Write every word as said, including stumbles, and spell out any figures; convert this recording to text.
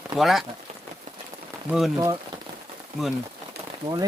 ตัวละ หมื่น ตัว หมื่น ตัว